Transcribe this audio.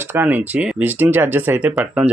నుంచి visiting charges అయితే పెట్టడం.